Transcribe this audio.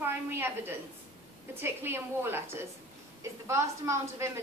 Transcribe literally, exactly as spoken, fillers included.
Primary evidence, particularly in war letters, is the vast amount of imagery.